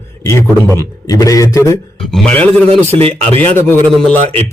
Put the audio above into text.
ഈ കുടുംബം ഇവിടെ എത്തിയത്. മലയാള ജനതാ ന്യൂസിലെ അറിയാതെ പോകരുതെന്നുള്ള.